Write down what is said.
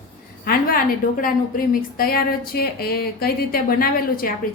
હાંડવા અને ઢોકળાનું પ્રીમિક્સ તૈયાર જ છે. એ કઈ રીતે બનાવેલું છે આપણી.